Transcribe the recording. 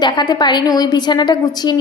দেখাতে পারিনি, ওই বিছানাটা গুছিয়ে।